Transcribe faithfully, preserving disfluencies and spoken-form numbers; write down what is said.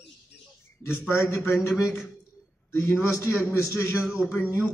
Despite the pandemic, the university administration opened new